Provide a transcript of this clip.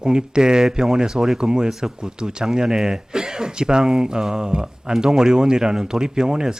국립대 병원에서 오래 근무했었고 또 작년에 지방 안동의료원이라는 도립병원에서